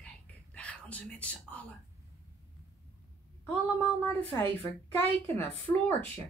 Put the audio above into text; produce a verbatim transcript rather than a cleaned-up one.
Kijk, daar gaan ze met z'n allen. Allemaal naar de vijver, kijken naar Floortje.